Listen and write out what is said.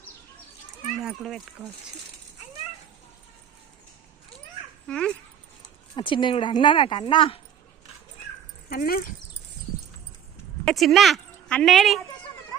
మూడు ఆకులు పెట్టుకోవచ్చు. మా చిన్న కూడా అన్నాడట. అన్నా అన్నా, చిన్న అన్నేడి.